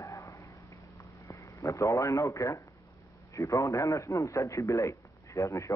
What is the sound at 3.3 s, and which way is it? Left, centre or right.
A man's voice, left.